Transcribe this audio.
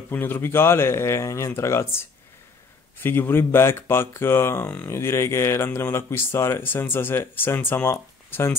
Pugno tropicale e niente ragazzi, fighi pure i backpack, io direi che l'andremo ad acquistare senza se, senza ma, senza.